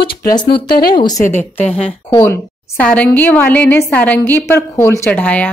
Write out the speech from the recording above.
कुछ प्रश्न उत्तर है, उसे देखते हैं। खोल। सारंगी वाले ने सारंगी पर खोल चढ़ाया।